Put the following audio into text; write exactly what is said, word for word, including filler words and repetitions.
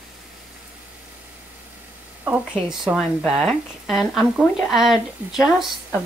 Okay, so I'm back, and I'm going to add just a